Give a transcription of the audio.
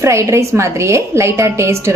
Fried rice மாதிரியே லைட்டாக taste.